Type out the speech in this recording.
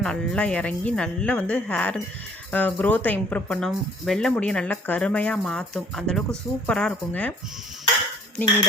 நல்லா இறங்கி நல்லா வந்து ஹேர் க்ரோத்தை இம்ப்ரூவ் பண்ணும். வெள்ளை முடியை நல்லா கருமையாக மாற்றும். அந்தளவுக்கு சூப்பராக இருக்குங்க. நீங்கள் இதை.